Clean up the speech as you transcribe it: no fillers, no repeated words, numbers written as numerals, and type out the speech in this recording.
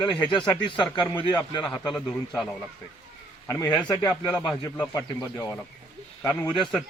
ह्याच्यासाठी सरकारमध्ये आपल्याला हाताला धरून चालावं लागतंय आणि मग ह्यासाठी आपल्याला भाजपला पाठिंबा द्यावा लागतो, कारण उद्या.